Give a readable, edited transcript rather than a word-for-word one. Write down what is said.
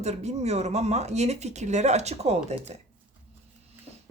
Bilmiyorum ama yeni fikirlere açık ol dedi.